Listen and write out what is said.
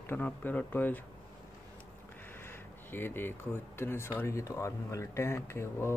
इतना प्यारा टॉयज। ये देखो इतने सारे, ये तो आर्मी वाला टैंक है। वो।